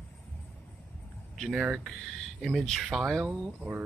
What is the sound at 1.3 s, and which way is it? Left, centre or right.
Speech, centre.